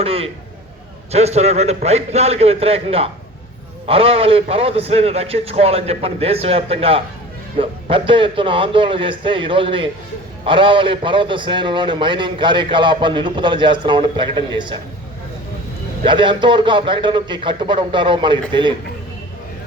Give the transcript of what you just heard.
చేస్తున్నటువంటి ప్రయత్నాలకు వ్యతిరేకంగా అరావళి పర్వత శ్రేణిని రక్షించుకోవాలని చెప్పని దేశవ్యాప్తంగా పెద్ద ఎత్తున ఆందోళన చేస్తే ఈ రోజుని అరావళి పర్వత శ్రేణిలోని మైనింగ్ కార్యకలాపాలు నిలుపుదల చేస్తున్నామని ప్రకటన చేశారు. అది ఎంతవరకు ఆ ప్రకటనకి కట్టుబడి ఉంటారో మనకి తెలియదు.